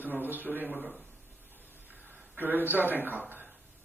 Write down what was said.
Orada söyleyin bakalım. Kölelik zaten kalktı.